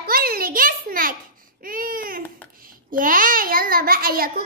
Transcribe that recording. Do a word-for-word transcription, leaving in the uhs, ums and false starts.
كل جسمك. مم. يا يلا بقى يا كوكو.